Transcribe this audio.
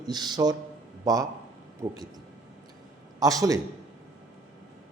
ঈশ্বর বা প্রকৃতি। আসলে।